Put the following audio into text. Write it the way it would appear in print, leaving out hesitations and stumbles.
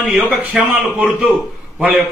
యోగక్షేమాలు కోరుతూ వాళ్ళ యొక్క.